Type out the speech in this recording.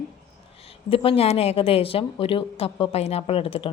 ഇതിപ്പം ഞാൻ ഏകദേശം ഒരു കപ്പ് പൈനാപ്പിൾ എടുത്തിട്ടുണ്ട്.